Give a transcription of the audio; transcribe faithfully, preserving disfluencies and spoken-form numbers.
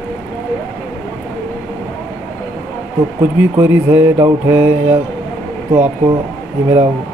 तो कुछ भी क्वेरीज है, डाउट है या तो आपको ये मेरा।